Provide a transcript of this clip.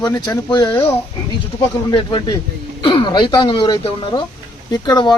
ఇవన్నీ చనిపోయాయో ఈ చుట్టుపక్కల ఉండేటువంటి రైతాంగం ఎవరైతే ఉన్నారో ఇక్కడ.